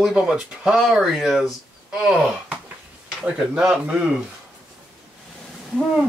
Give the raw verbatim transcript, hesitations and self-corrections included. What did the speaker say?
Believe how much power he has. Oh, I could not move.